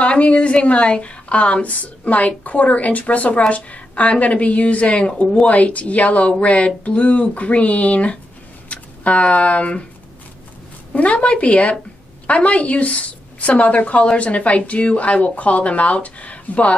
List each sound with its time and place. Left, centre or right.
0.0 s a woman's voice: left
11.0 s a woman's voice: left